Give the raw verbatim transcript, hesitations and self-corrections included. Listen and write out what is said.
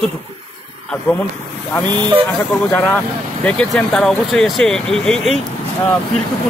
এতটুকু। আর ভ্রমণ আমি আশা করব যারা দেখেছেন তারা অবশ্যই এসে এই এই এই ফিলটুকু।